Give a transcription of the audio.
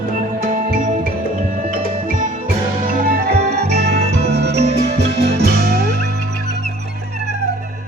(no speech)